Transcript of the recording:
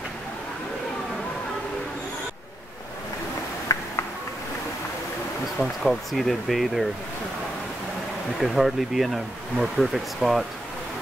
This one's called Seated Bather. It could hardly be in a more perfect spot.